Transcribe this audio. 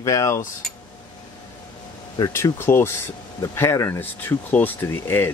Valves, they're too close. The pattern is too close to the edge.